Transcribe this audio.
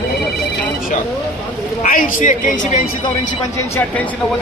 80, 81, 82, 84, 85, 88, 90.